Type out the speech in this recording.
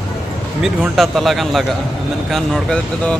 1 ᱜᱷᱚᱱᱴᱟ ᱛᱟᱞᱟ ᱜᱟᱱ ᱞᱟᱜᱟᱜᱼᱟ᱾ ᱢᱮᱱᱠᱷᱟᱱ ᱱᱚᱰᱮ ᱛᱮᱫᱚ